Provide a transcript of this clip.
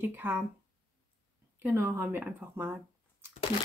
Edeka. Genau, haben wir einfach mal.